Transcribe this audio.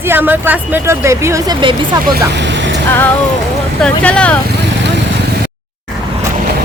আজি আমাৰ ক্লাছমেটৰ বেবী হৈছে, বেবী চাব যাম। তো চলো।